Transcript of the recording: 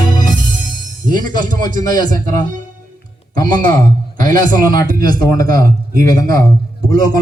ఏమి కష్టం వచ్చిందయ్యా శంకర? కమ్మంగా కైలాసంలో నాట్యం చేస్తూ ఉండగా ఈ విధంగా భూలోకం.